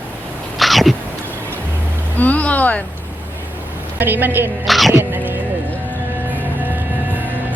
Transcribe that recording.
อืมอร่อย อันนี้มันเอ็น อันนี้เอ็น อันนี้หมู